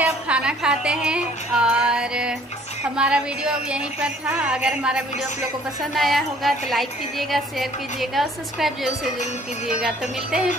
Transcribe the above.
अब खाना खाते हैं और हमारा वीडियो अब यहीं पर था। अगर हमारा वीडियो आप लोग को पसंद आया होगा तो लाइक कीजिएगा, शेयर कीजिएगा और सब्सक्राइब जरूर से ज़रूर कीजिएगा। तो मिलते हैं।